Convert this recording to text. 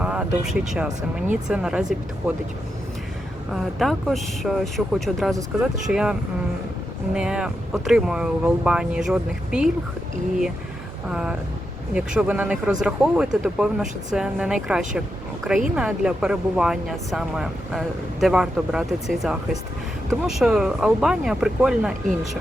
Довший час. І мені це наразі підходить. Також, що хочу одразу сказати, що я не отримую в Албанії жодних пільг, і якщо ви на них розраховуєте, то певно, що це не найкраща країна для перебування саме, де варто брати цей захист. Тому що Албанія прикольна іншим.